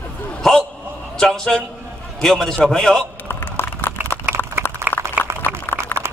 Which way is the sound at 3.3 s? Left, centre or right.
Left.